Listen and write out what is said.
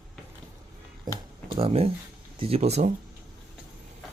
그 다음에 뒤집어서.